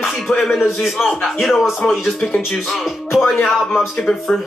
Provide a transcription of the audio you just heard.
MC, put him in the zoo. Smoke that. You don't want smoke, you just pick and choose. Put on your album, I'm skipping through.